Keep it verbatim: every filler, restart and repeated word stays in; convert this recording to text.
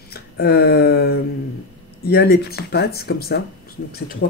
Euh, il y a les petits pads comme ça. Donc c'est trois.